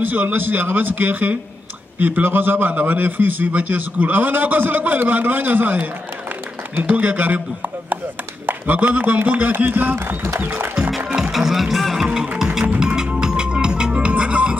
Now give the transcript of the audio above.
Nisio nasi yakhaba sikekhe, lipilakho sa abana bano efisi bache esikulu. Abana bakosele kweli bandu ba Nyasaye? Mbunge karibu. Makofi kwa mbunge akija. Asante sana mbunge.